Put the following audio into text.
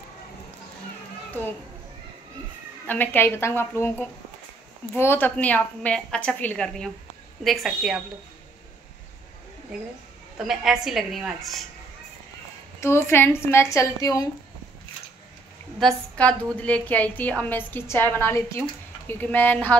तो अब मैं क्या ही बताऊँ आप लोगों को, बहुत अपने आप में अच्छा फील कर रही हूँ। देख सकते हैं आप लोग, देख रहे हो? तो मैं ऐसी लग रही हूँ आज। तो फ्रेंड्स मैं चलती हूँ, 10 का दूध लेके आई थी, अब मैं इसकी चाय बना लेती हूँ क्योंकि मैं नहा।